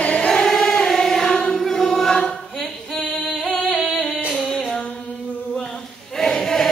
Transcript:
Hey, Angua. Hey, hey, Angua.